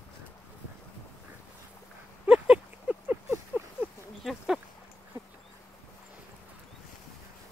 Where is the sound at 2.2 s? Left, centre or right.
Centre.